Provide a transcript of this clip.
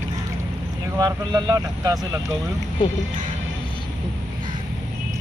एक बार तो लल्ला धक्का से लग गई।